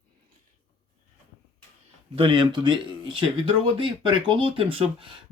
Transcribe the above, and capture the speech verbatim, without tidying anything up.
Доліємо туди ще відро води, переколотимо, щоб.